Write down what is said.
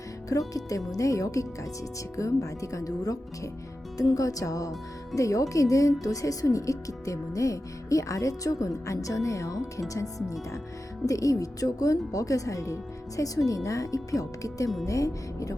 그렇기 때문에 여기까지 지금 마디가 누렇게 뜬 거죠. 근데 여기는 또 새순이 있기 때문에 이 아래쪽은 안전해요. 괜찮습니다. 근데 이 위쪽은 먹여 살릴 새순이나 잎이 없기 때문에 이렇게.